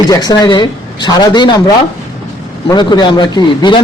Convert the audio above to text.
Jackson হাইটে সারাদিন আমরা মনে করি আমরা কি বিরান।